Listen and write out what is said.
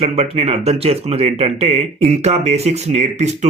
బట్టి నేను అర్థం చేసుకున్నది ఏంటంటే ఇంకా బేసిక్స్ నేర్పిస్తూ